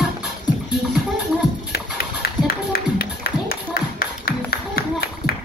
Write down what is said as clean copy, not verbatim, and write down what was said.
西川、6番レフト西川。